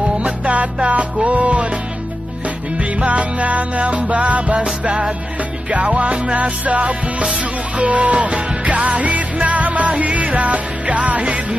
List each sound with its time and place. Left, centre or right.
0.2 s music: right
2.8 s music: right